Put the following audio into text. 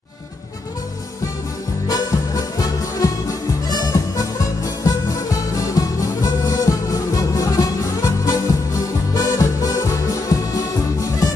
(no speech)